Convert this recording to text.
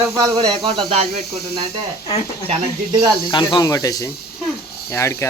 రూపాయలు కూడా అకౌంట్లో దాచిపెట్టుకుంటున్నా అంటే చాలా జిడ్డుగా. కన్ఫర్మ్ కొట్టేసి యాడికి.